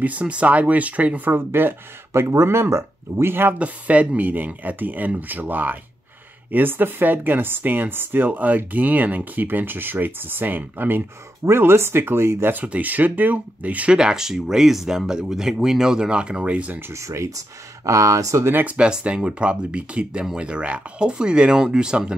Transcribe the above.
Some sideways trading for a bit. But remember, we have the Fed meeting at the end of July. Is the Fed going to stand still again and keep interest rates the same? I mean, realistically, that's what they should do. They should actually raise them, but we know they're not going to raise interest rates. So the next best thing would probably be keep them where they're at. Hopefully they don't do something